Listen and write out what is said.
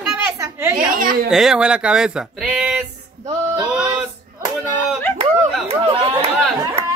Cabeza. Ella fue la cabeza. 3, 2, 1, 1.